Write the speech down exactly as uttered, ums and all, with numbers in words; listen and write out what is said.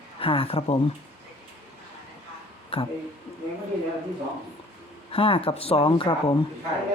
ห้าครับผม ครับ ห้ากับสองครับผม ใช่